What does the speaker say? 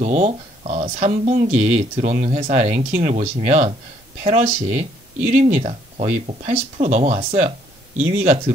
3분기 드론 회사 랭킹을 보시면 패럿이 1위입니다. 거의 뭐 80% 넘어갔어요. 2위가